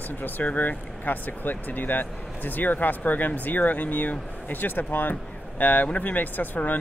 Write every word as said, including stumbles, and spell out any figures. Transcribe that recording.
Central server. It costs a click to do that. It's a zero cost program, zero M U. It's just a pawn. Uh, whenever you make a successful run,